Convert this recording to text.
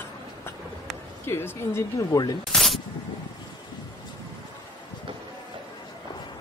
के हो यसको इन्जिन किन गोल्डन?